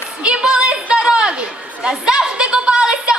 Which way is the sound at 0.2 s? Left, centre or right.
Centre.